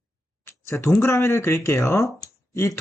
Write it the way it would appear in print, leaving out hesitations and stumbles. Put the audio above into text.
자, 동그라미를 그릴게요. 이